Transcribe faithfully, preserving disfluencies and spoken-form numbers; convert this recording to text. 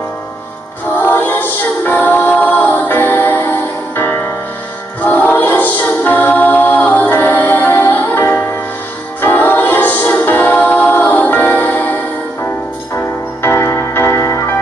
Boy, you should know that. Boy, you should know that. Boy, you should know that.